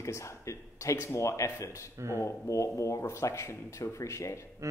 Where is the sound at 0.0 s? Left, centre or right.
Left.